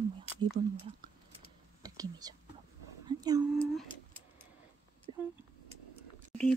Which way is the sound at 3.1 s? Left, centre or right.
Centre.